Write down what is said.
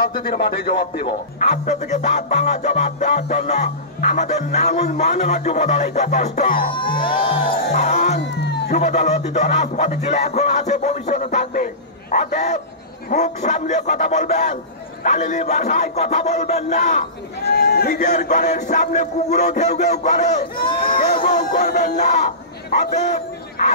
রাজনীতির মাঠে জবাব দিব। আপনাদেরকে দাঁত ভাঙা জবাব দেওয়ার জন্য আমাদের নারায়ণগঞ্জ মহানগর যুবদলই যথেষ্ট। কারণ যুবদল অতীত রাজপথে ছিল, এখন আছে, ভবিষ্যতে থাকবে। অতএব মুখ সামলিয়ে কথা বলবেন, কালিলি ভাষায় কথা বলবেন না। নিজের ঘরের সামনে কুকুরও ঘেউ ঘেউ করে, ঘেউ ঘেউ করবেন না। অতএব।